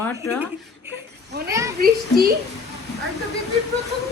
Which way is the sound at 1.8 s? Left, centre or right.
Right.